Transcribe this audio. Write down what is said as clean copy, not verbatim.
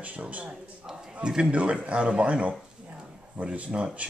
Those. You can do it out of vinyl, but it's not cheap.